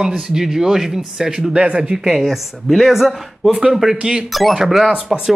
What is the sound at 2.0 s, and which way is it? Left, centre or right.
Speech, centre.